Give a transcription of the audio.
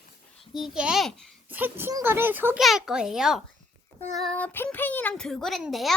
이제 새 친구를 소개할 거예요. 팽팽이랑 돌고래인데요.